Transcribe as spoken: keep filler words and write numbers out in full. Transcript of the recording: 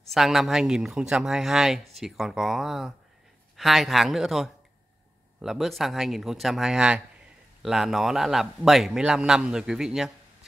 Sang năm hai nghìn không trăm hai mươi hai chỉ còn có hai tháng nữa thôi là bước sang hai nghìn không trăm hai mươi hai là nó đã là bảy mươi lăm năm rồi quý vị nhé.